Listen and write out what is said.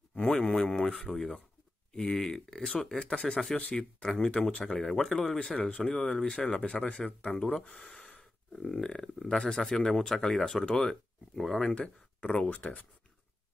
Muy, muy, muy fluido. Y eso, esta sensación sí transmite mucha calidad. Igual que lo del bisel, el sonido del bisel, a pesar de ser tan duro, da sensación de mucha calidad. Sobre todo, nuevamente, robustez.